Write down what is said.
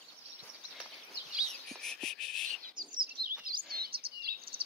(no speech)